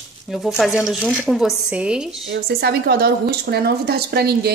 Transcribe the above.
Eu vou fazendo junto com vocês. Vocês sabem que eu adoro rústico, né? Novidade pra ninguém.